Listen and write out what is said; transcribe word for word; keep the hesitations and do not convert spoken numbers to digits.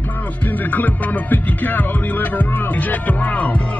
Pounds, extend the clip on the fifty cal, O D eleven round. Eject the round.